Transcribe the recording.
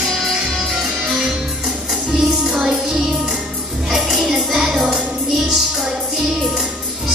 Звісно, їм такий не знайдо ніч котів.